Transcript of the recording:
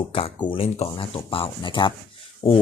กากูเล่นกองหน้าตัวเป้านะครับโอ้